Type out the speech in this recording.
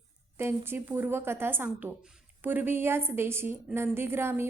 त्यांची पूर्वकथा सांगतो. पूर्वी याच देशी नंदिग्रामी.